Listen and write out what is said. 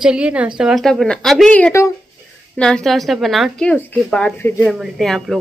चलिए नाश्ता वास्ता बना, अभी हटो, नाश्ता वास्ता बना के उसके बाद फिर जो है मिलते हैं आप लोग।